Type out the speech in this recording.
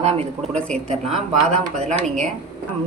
பாதாம் இது கூட சேர்த்துடலாம். பாதாம் பதிலாக நீங்கள்.